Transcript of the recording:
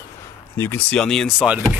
You can see on the inside of the